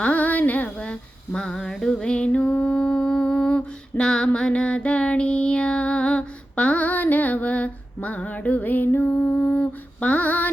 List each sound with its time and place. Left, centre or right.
0.0 s a sound: left
0.8 s female singing: centre
4.4 s music: centre